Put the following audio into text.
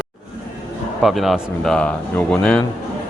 밥이 나왔습니다. 요거는